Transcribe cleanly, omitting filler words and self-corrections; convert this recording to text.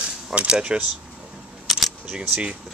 On Tetris. As you can see, the